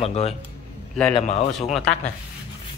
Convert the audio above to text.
Mọi người, lên là mở và xuống là tắt nè.